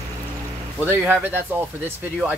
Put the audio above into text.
Well, there you have it. That's all for this video. I